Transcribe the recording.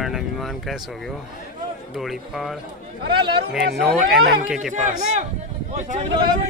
विमान क्रैश हो गयो धोलीपाल में 9 MMK के पास।